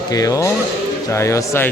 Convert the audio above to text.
볼게요. 자, 요 사이즈.